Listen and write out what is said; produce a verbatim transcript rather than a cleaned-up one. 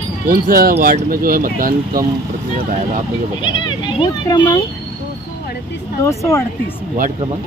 कौन सा वार्ड में जो है मतदान कम प्रतिशत आया था, आपने जो बताया? बूथ क्रमांक दो सौ अड़तीस। वार्ड क्रमांक।